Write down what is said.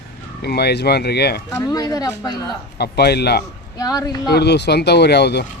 ನಿಮ್ಮ ಯಜಮಾನ್ರಿಗೆ? ಅಮ್ಮ ಇದಾರೆ, ಅಪ್ಪ ಇಲ್ಲ. ಅಪ್ಪ ಇಲ್ಲ. ಯಾರು ಇಲ್ಲ. ಇವ್ರದ್ದು ಸ್ವಂತ ಊರು ಯಾವುದು?